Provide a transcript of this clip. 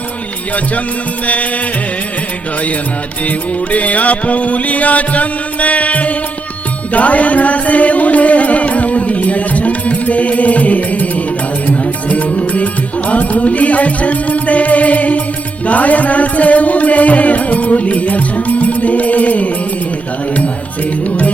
Apulia छंदे, गायनाचे उडे Apulia छंदे. गायनाचे उडे Apulia छंदे, गायनाचे उडे आपुलिया छंदे, गायनाचे उडे आपुलिया छंदे, गायनाचे उडे.